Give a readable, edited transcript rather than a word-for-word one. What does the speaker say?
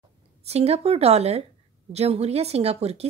Singapore dollar जमहूरिया Singapore की।